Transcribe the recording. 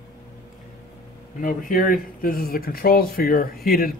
And over here, this is the controls for your heated